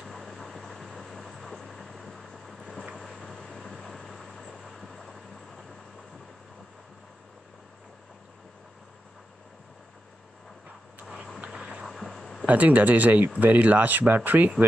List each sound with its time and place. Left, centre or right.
0.0 s vehicle: centre
11.5 s music: centre
11.8 s a sound: centre
12.4 s speech: right